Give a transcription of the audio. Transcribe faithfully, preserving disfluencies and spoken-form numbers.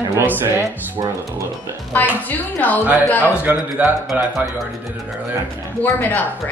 I will say, swirl it a little bit. I do know that I, I was gonna do that, but I thought you already did it earlier. Okay. Warm it up, right?